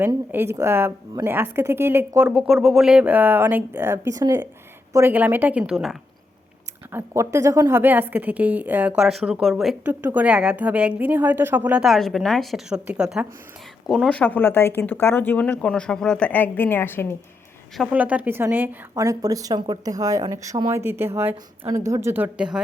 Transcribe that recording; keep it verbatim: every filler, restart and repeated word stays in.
এই মানে আজকে থেকেই করব করব বলে অনেক পিছনে পড়ে গেলাম, এটা কিন্তু না। করতে যখন হবে আজকে থেকেই করা শুরু করব, একটু একটু করে আগাতে হবে। একদিনই হয়তো সফলতা আসবে না, সেটা সত্যি কথা। কোনো সফলতাই কিন্তু কারো জীবনের কোনো সফলতা একদিনে আসেনি। সফলতার পিছনে অনেক পরিশ্রম করতে হয়, অনেক সময় দিতে হয়, অনেক ধৈর্য ধরতে হয়।